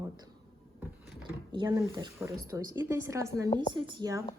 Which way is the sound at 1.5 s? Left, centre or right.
Centre.